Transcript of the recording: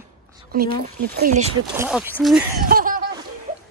Oh, mais pourquoi il lèche le. Oh putain.